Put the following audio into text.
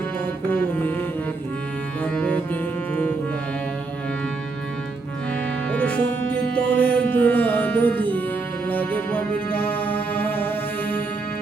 মাখো হে ব্রজের ধুলা। ওরে সংকীর্তনের ধুলা যদি লাগে পাপির গায়ে।